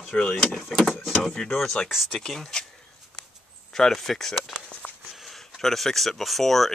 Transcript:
It's really easy to fix this. So if your door's like sticking, try to fix it. Try to fix it before